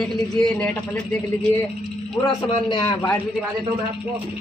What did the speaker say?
देख लीजिए, net plate देख लीजिए, पूरा सामान नया है। बाहर भी दिखा देता हूँ मैं आपको।